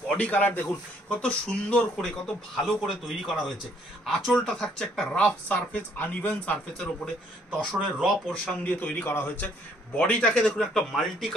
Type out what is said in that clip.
Body colour দেখুন কত সুন্দর করে, কত ভালো করে তৈরি করা হয়েছে। আঁচলটা থাকছে একটা rough surface, uneven সারফেসের উপরে তসরের র পোর্শন দিয়ে তৈরি করা হয়েছে। বডিটাকে দেখুন একটা মাল্টি।